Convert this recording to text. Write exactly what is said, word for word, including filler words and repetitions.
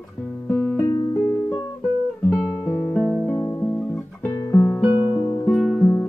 (no speech)